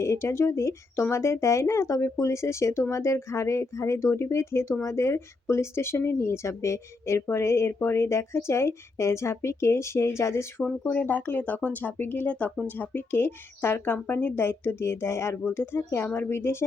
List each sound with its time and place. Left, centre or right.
0.0 s speech: left
10.6 s speech: centre; by 16.6 s left